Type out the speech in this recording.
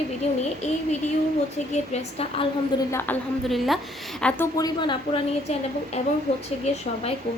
Video নিয়ে। এই video হচ্ছে গিয়ে ড্রেসটা আলহামদুলিল্লাহ আলহামদুলিল্লাহ এত পরিমাণ আপুরা নিয়েছেন এবং হচ্ছে গিয়ে সবাই খুব।